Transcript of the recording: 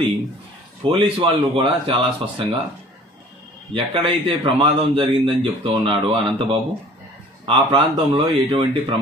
police వాళ్ళు కూడా చాలా స్పష్టంగా ఎక్కడైతే ప్రమాదం జరిగిందని చెప్తూ ఉన్నాడో అనంతబాబు, ఆ ప్రాంతంలో ఎటువంటి